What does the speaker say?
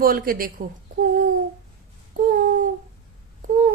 बोल के देखो, कू कू कू।